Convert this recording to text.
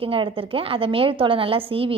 எடுத்திருக்கேன். அதை மேல் தோலை நல்லா சீவி.